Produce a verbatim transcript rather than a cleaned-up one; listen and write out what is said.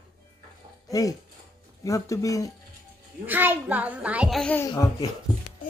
Hey, you have to be... Hi, Bombay. Okay.